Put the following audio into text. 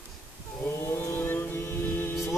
Аминь.